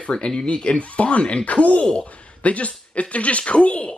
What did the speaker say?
And unique and fun and cool. They're just cool.